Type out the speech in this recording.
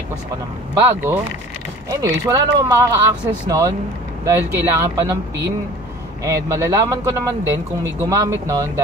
Request ako ng bago. Anyways, wala namang makaka-access nun dahil kailangan pa ng PIN. And malalaman ko naman din kung may gumamit nun.